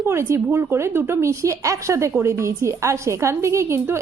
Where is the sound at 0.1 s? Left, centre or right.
Right.